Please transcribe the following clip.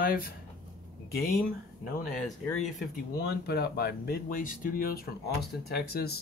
Game known as Area 51, put out by Midway Studios from Austin, Texas.